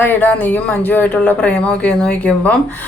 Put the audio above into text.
ഇടാ നീയും മഞ്ജുവായിട്ടുള്ള പ്രേമമൊക്കെ എന്ന് ചോദിക്കുമ്പം.